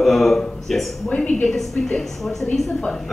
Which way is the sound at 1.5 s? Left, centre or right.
Centre.